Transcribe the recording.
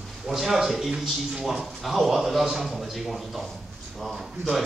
我先要解 A、B、C 书啊，然后我要得到相同的结果，你懂吗？哦。对。